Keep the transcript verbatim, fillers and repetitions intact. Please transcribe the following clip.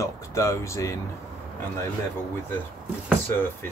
Knock those in and they level with the, with the surface.